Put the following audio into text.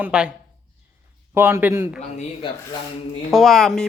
นไป เพราะมันเป็น รังนี้กับรังนี้ เพราะว่ามี